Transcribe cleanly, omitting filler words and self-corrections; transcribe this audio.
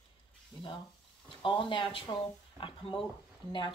You know, all natural. I promote natural.